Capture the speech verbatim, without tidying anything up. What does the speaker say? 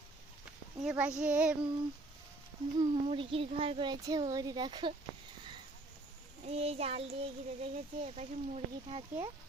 এ পাশে মুরগির ঘর করেছে বৌদি, দেখো এই জাল দিয়ে ঘিরে রেখেছে, এপাশে মুরগি থাকে।